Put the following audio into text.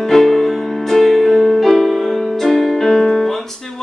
1, 2, 1, 2. Once there